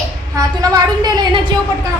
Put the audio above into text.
हा, तुला वाढून दिलंय ना, जेव पटकन.